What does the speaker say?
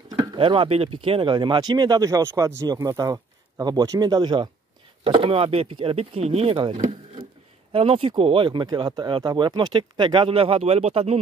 Era uma abelha pequena, galera, mas tinha emendado já os quadrozinhos, como ela tava boa. Tinha emendado já. Mas como é uma abelha era bem pequenininha, galerinha, ela não ficou. Olha como é que ela tava boa. Era pra nós ter pegado, levado ela e botado no